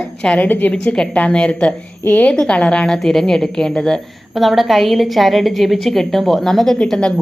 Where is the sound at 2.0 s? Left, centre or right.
Left.